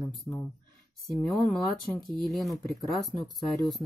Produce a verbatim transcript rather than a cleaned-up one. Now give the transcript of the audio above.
Сном. Симеон младшенький Елену Прекрасную к царю.